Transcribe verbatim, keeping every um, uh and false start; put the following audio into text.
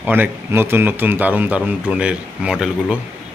অনেক নতুন নতুন দারুণ দারুণ ড্রোনের মডেলগুলো।